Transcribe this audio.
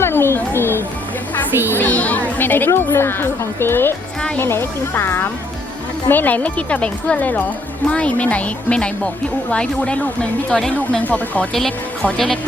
มันมีกี่ สี่ไม่ไหน อีกลูกหนึ่งคือของเจ๊ ใช่ เมไหนได้กินสามเมไหนไม่คิดจะแบ่งเพื่อนเลยเหรอ ไม่ไม่ไหนไม่ไหนบอกพี่อุไว้พี่อุได้ลูกนึงพี่จอยได้ลูกนึงพอไปขอเจ๊เล็กขอเจ๊เล็ก